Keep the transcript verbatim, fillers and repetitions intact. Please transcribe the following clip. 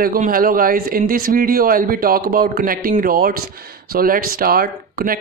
Hello guys, in this video I'll be talk about connecting rods. So let's start. Connect.